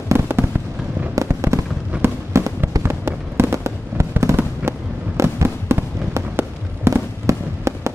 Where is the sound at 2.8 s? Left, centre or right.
Right.